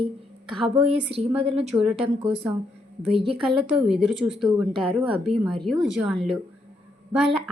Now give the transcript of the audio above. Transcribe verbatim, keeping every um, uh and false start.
కాబోయే శ్రీమతులను చూడటం కోసం వెయ్యి కళ్ళతో ఎదురు చూస్తూ ఉంటారు అభి మరియు జాన్లు. వాళ్ళ.